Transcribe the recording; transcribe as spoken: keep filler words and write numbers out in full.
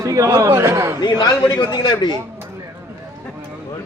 நீங்க நாலு மணிக்கு வந்தீங்கன்னா எப்படி?